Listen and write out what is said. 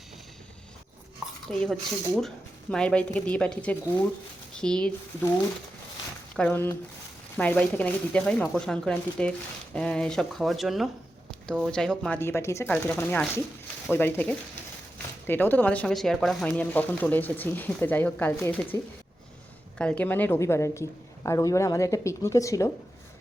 তো এই হচ্ছে গুড়, মায়ের বাড়ি থেকে দিয়ে পাঠিয়েছে গুড়, ক্ষীর, দুধ, কারণ মায়ের বাড়ি থেকে নাকি দিতে হয় মকর সংক্রান্তিতে এসব খাওয়ার জন্য। তো যাই হোক, মা দিয়ে পাঠিয়েছে কালকে যখন আমি আসি ওই বাড়ি থেকে। তো এটাও তো তোমাদের সঙ্গে শেয়ার করা হয়নি আমি কখন চলে এসেছি। তো যাই হোক, কালকে এসেছি, কালকে মানে রবিবার আর কি। আর রবিবারে আমাদের একটা পিকনিকও ছিল।